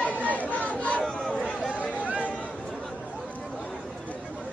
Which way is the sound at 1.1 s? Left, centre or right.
Centre.